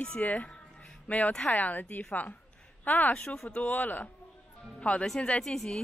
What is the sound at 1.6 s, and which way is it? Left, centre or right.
Speech, left.